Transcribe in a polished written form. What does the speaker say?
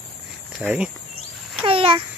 Say? Hello.